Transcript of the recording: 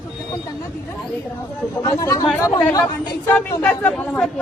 पण त्यांना दिलं. मॅडम, त्यांना मिनिटा मिनिटाचं.